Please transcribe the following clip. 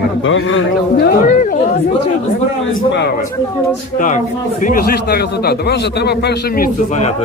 Доброго Збираємо, збираємо, Справи. Так, ти біжиш на результат. Давай вже треба перше місце зайняти.